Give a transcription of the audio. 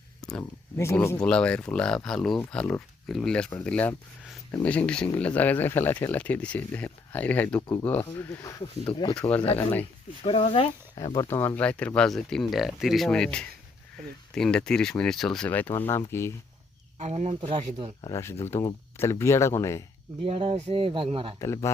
বোলা ভাইয়ের পোলা ফালু, ফালুর পিলপিল আসবার দিলাম। মেশিন টেশিন গুলো জায়গায় জায়গায় ফেলা ফেলা থিয়ে দিছে। দেখেন, হাই রে হাই, দুঃখ গো, দুঃখ থোয়ার জায়গা নাই। কটা বাজে? হ্যাঁ, বর্তমান রাতের বাজে 3টা 30 মিনিট, 3টা 30 মিনিট চলছে। ভাই, তোমার নাম কি? আমার নাম তো রাশিদুল। রাশিদুল, তোমার তাহলে বিয়াটা কোনে? বিয়াটা হয়েছে বাগমারা। তাহলে।